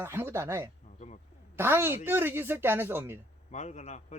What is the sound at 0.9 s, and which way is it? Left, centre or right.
Speech, left.